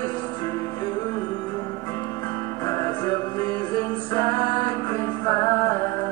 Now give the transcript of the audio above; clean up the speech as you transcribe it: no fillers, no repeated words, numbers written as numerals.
To you as a pleasing sacrifice.